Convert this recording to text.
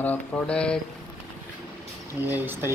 हमारा प्रोडक्ट ये इस तरीके।